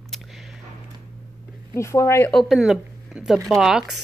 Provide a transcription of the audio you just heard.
Before I open the box,